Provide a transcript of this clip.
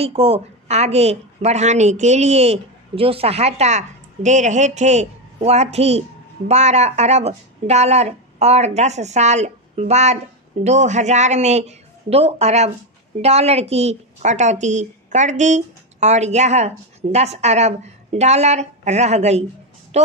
को आगे बढ़ाने के लिए जो सहायता दे रहे थे वह थी 12 अरब डॉलर और 10 साल बाद 2000 में 2 अरब डॉलर की कटौती कर दी और यह 10 अरब डॉलर रह गई। तो।